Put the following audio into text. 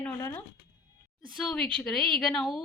ನೋಡೋಣ. ಸೊ ವೀಕ್ಷಕರೇ, ಈಗ ನಾವು.